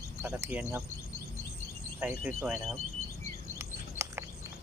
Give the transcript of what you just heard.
ปลาตะเพียนครับ ไซส์สวยๆนะครับ